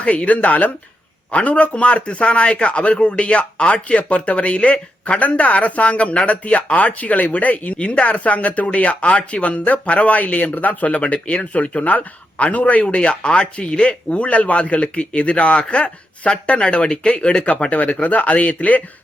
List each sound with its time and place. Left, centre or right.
0.0 s speech: left